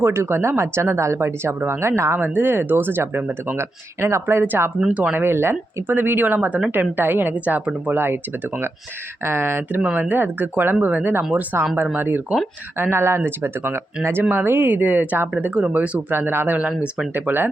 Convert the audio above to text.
ஹோட்டலுக்கு வந்தால் மச்சான் தான் தால் பாட்டி சாப்பிடுவாங்க. நான் வந்து தோசை சாப்பிடுவேன் பார்த்துக்கோங்க. எனக்கு அப்போலாம் இது சாப்பிடணும்னு தோணவே இல்லை. இப்போ இந்த வீடியோலாம் பார்த்தோன்னா டெம்ட் ஆகி எனக்கு சாப்பிடணும் போல் ஆயிடுச்சு பார்த்துக்கோங்க. திரும்ப வந்து அதுக்கு குழம்பு வந்து நம்ம ஊர் சாம்பார் மாதிரி இருக்கும். நல்லா இருந்துச்சு பார்த்துக்கோங்க. நிஜமாவே இது சாப்பிட்றதுக்கு ரொம்பவே சூப்பராக இருந்தது. நான் தான் இவ்வளோ நாள் மிஸ் பண்ணிட்டேன் போல்.